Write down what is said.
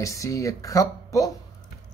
I see a couple.